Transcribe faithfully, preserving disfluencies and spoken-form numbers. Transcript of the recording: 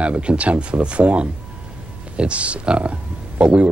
Have a contempt for the form. It's uh, what we were.